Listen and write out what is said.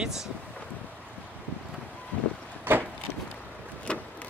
Nic.